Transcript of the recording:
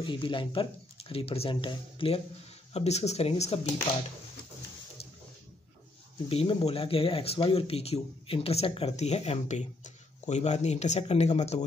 AB line पर represent है। Clear. अब डिस्कस करेंगे इसका B part. B में बोला गया है XY और PQ intersect करती है M पे। कोई बात नहीं, इंटरसेक्ट करने का मतलब।